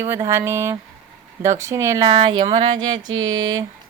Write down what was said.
देवधानी, दक्षिणेला यमराजाची.